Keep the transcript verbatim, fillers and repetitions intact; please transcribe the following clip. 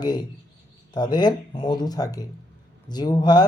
তাদের মধু থাকে। জিহ্বার।